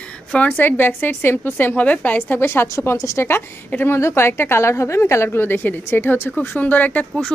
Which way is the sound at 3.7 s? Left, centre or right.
Left.